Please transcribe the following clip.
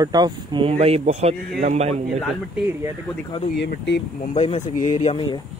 Of Mumbai, बहुत लंबा है मुंबई। लाल मिट्टी एरिया है, तेरे को दिखा दूँ, ये मिट्टी मुंबई में सिर्फ ये एरिया में ही है।